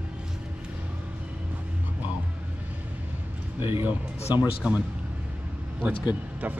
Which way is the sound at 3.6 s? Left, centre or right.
Right.